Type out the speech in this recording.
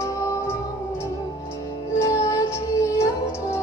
ง ลาเขียวท